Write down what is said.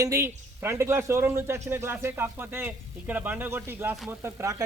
Front glass showroom నుంచి వచ్చిన గ్లాసే, కాకపోతే ఇక్కడ బండ కొట్టి గ్లాస్ మొత్తం క్రాక్.